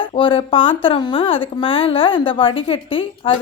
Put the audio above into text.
ஒரு பாத்திரம், அதுக்கு மேலே இந்த வடிகட்டி.